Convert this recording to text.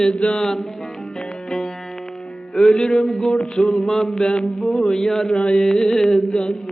Ölürüm kurtulmam ben bu yaraydan.